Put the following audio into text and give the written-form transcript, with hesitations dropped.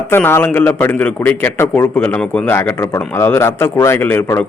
ரத்த நாளங்களில் படிந்திருக்கக்கூடிய கெட்ட கொழுப்புகள் நமக்கு வந்து அகற்றப்படும். அதாவது ரத்த குழாய்கள் ஏற்படக்கூடிய